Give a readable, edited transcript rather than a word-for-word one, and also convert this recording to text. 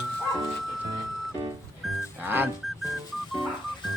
Yan.